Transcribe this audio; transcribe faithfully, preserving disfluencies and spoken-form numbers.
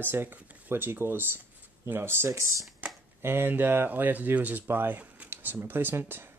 Stick, which equals, you know, six. And uh, all you have to do is just buy some replacement.